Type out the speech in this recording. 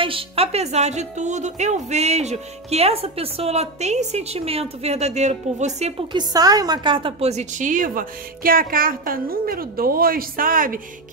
Apesar de tudo, eu vejo que essa pessoa ela tem sentimento verdadeiro por você, porque sai uma carta positiva, que é a carta número 2, sabe?